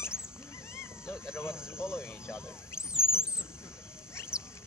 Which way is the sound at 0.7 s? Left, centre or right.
Left.